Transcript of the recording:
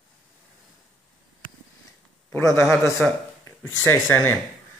Burada hardasa 380-in.